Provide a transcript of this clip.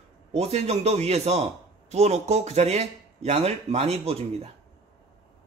5cm 정도 위에서 부어놓고 그 자리에 양을 많이 부어줍니다.